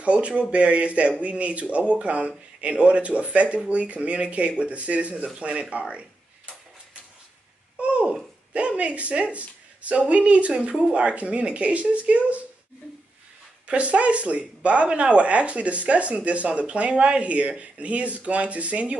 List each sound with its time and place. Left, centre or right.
0.0 s speech: right
7.8 s babbling: right
8.5 s speech: right
13.7 s speech: right